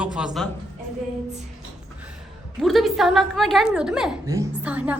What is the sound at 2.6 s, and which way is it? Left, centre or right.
A woman's voice, centre.